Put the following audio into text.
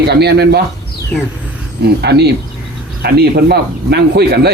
ก็แม่นแม่นบ่ อันนี้เพิ่นมานั่งคุยกันเลย